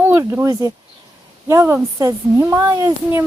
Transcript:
Знову ж, друзі, я вам все знімаю, знімаю.